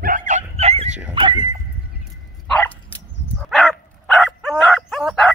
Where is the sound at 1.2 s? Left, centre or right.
Centre.